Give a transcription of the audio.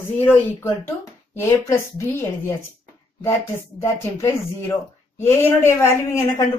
0 equal to A plus B எழுதியாச்சு. That implies 0. ஏனுடைய value என்ன கண்டு?